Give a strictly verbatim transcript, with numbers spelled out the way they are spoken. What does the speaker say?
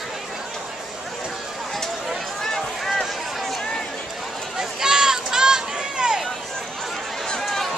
Let's go, Tommy!